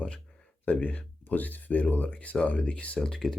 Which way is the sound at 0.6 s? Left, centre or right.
Left.